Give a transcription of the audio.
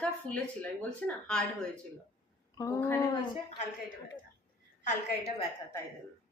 ফুলেছিল, আমি বলছি না হার্ড হয়েছিল, ওখানে হয়েছে হালকা এটা ব্যথা, হালকা এটা ব্যথা, তাই জন্য।